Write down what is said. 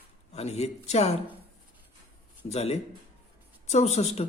आणि हे 4 झाले 64.